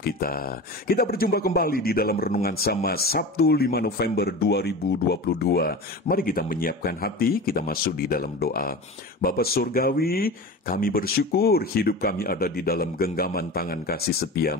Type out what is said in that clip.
Kita berjumpa kembali di dalam Renungan Sama Sabtu 5 November 2022. Mari kita menyiapkan hati, kita masuk di dalam doa. Bapa Surgawi, kami bersyukur hidup kami ada di dalam genggaman tangan kasih setia.